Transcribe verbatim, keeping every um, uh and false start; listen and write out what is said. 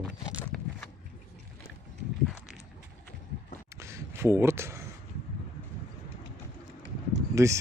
Ford.